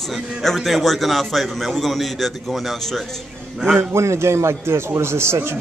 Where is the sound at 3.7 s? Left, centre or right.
Right.